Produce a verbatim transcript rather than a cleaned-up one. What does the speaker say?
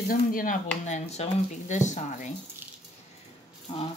Dăm din abundență un pic de sare.